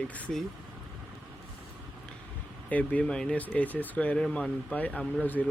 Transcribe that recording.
লিখছি, A B minus H স্কোয়ারের মান পাই আমরা 0।